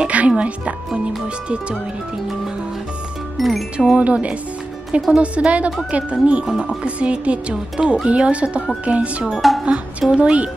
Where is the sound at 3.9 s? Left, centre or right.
Right.